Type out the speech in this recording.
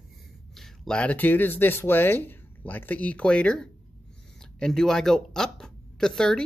Latitude is this way, like the equator. And do I go up to 30?